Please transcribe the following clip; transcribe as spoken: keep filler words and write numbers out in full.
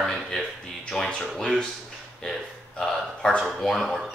If the joints are loose, if uh, the parts are worn or